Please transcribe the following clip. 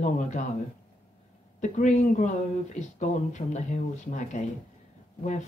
Long ago. The green grove is gone from the hills, Maggie, where